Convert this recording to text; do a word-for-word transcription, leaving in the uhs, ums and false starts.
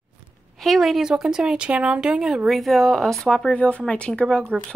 Hey ladies, welcome to my channel. I'm doing a reveal, a swap reveal for my Tinkerbell group.